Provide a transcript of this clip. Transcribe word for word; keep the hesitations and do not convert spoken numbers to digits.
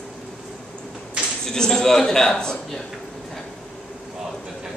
So just use a lot of tabs. Yeah, the tab. Oh, the tab.